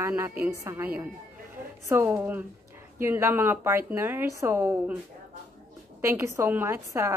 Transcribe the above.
Natin sa ngayon. So, yun lang mga partner. So, thank you so much sa